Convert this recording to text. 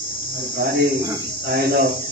మరి భారీ స్థాయిలో.